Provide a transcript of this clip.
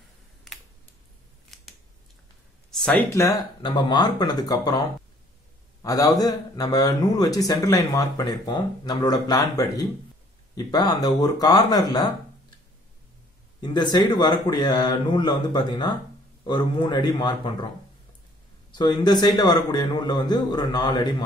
சைட்ல நம்ம மார்க் பண்ணதுக்கு அப்புறம், அதாவது நம்ம நூல் வச்சு centre line mark பண்ணியிருப்போம் நம்மளோட பிளான் படி. இப்போ அந்த ஒரு கார்னர்ல இந்த சைடு வரக்கூடிய நூலில் வந்து பார்த்தீங்கன்னா ஒரு 3 அடி மார்க் பண்றோம். ஸோ இந்த சைடில் வரக்கூடிய நூலில் வந்து ஒரு 4 அடி.